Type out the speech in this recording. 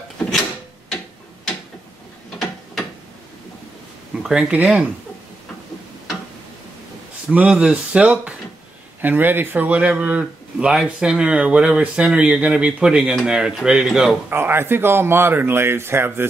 And crank it in. Smooth as silk and ready for whatever live center or whatever center you're going to be putting in there. It's ready to go. I think all modern lathes have this.